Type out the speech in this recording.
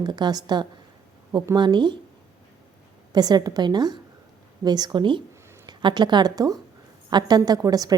కాస్త ఉప్మాని పెసరట్టు పైన వేసుకొని అట్ల కాడతో అట్టంతా కూడా స్ప్రెడ్.